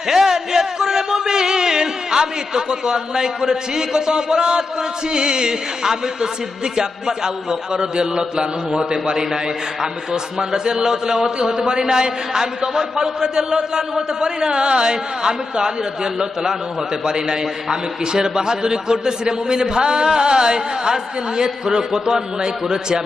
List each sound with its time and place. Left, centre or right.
0.1 s a sound: centre
5.1 s a man's voice: right
7.7 s a man's voice: right